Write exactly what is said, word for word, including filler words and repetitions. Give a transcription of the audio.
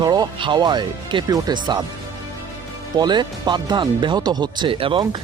ঝড়ো হাওয়ায় কেঁপে ওঠে ছাদ। ফলে পাঠদান ব্যাহত হচ্ছে এবং।